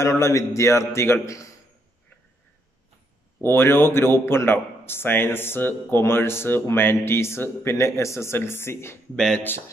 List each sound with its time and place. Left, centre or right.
0.0 s a man's voice: left
3.3 s a man's voice: left
9.1 s speech: centre